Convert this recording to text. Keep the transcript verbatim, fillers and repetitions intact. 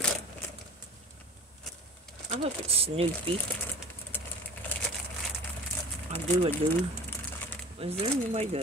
I hope it's Snoopy. I do, I do. Is there any way to